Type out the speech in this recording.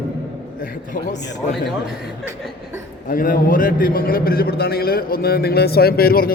Thomas. അങ്ങനെ ഓരോ ടീമങ്ങളെ പരിചയപ്പെടുത്തുകയാണെങ്കിൽ ഒന്ന് നിങ്ങൾ സ്വയം പേര് പറഞ്ഞു.